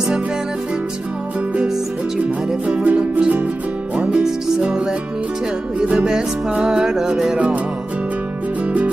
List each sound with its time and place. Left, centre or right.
2.7 s music: right
4.1 s music: centre